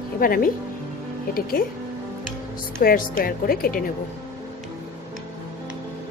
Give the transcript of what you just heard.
এবার আমি এটাকে স্কোয়ার স্কোয়ার করে কেটে নেব।